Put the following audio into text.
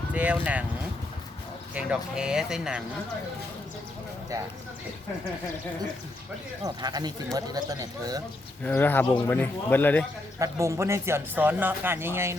แจ่วหนัง แกงดอกแคใส่หนัง จ้ะ โอ้ ผักอันนี้สิหมดอีกแล้วตัวเนี่ยเธอ เออ หาบงมานี่ เบิดเลยดิ ผัดบงเพิ่นให้เจียนซ้อนเนาะ ก้านใหญ่ๆ